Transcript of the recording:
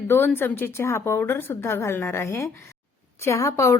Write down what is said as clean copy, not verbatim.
2 चमचे चहा पावडर सुद्धा घालणार आहे. चहा पावडर.